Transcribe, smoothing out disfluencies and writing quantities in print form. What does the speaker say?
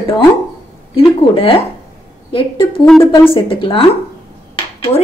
இது கூட 8 பூண்டு பல் சேர்த்துக்கலாம். 1